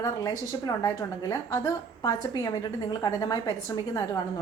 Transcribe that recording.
റിലേഷൻഷിപ്പിൽ ഉണ്ടായിട്ടുണ്ടെങ്കിൽ അത് പാച്ചപ്പ് ചെയ്യാൻ വേണ്ടിയിട്ട് നിങ്ങൾ കഠിനമായി പരിശ്രമിക്കുന്നതായിട്ട് കാണുന്നുണ്ട്.